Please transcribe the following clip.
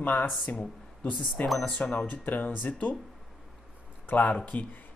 Máximo do Sistema Nacional de Trânsito. Claro que